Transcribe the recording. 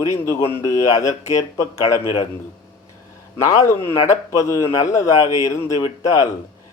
புரிந்து கொண்டு அதற்கேற்ப களமிறங்கு. நாளும் நடப்பது நல்லதாக இருந்துவிட்டால்.